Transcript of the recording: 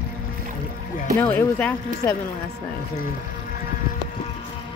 Yeah. No, it was after 7 last night.